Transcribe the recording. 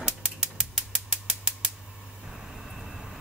(no speech)